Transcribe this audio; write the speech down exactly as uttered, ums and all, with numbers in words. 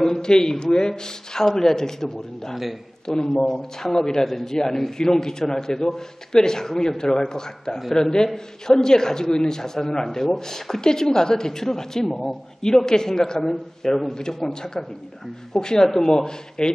은퇴 이후에 사업을 해야 될지도 모른다. 네. 또는 뭐 창업이라든지 아니면 귀농귀촌할 때도 특별히 자금이 좀 들어갈 것 같다. 네. 그런데 현재 가지고 있는 자산으로는 안 되고 그때쯤 가서 대출을 받지 뭐, 이렇게 생각하면 여러분 무조건 착각입니다. 음. 혹시나 또 뭐